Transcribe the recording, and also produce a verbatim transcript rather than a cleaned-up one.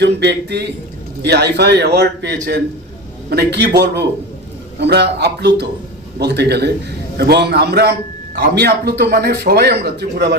একজন ব্যক্তি এই আইফাই অ্যাওয়ার্ড পেয়েছেন, মানে কি বলবো, আমরা আপ্লুত বলতে গেলে। এবং আমরা, আমি আপ্লুত মানে সবাই আমরা ত্রিপুরাবাসী।